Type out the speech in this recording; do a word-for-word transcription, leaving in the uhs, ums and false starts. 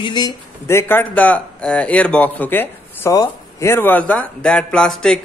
Usually they cut the uh, air box. Okay, so here was the that plastic.